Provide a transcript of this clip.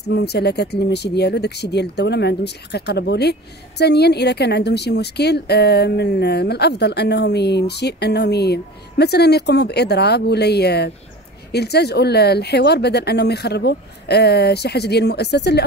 الممتلكات اللي ماشي ديالو، داكشي ديال الدولة ما عندهمش الحق يقربوا ليه. ثانيا الا كان عندهم شي مشكل من الأفضل انهم مثلا يقوموا باضراب ولا يلتجئوا للحوار بدل انهم يخربوا شي حاجة ديال المؤسسة اللي.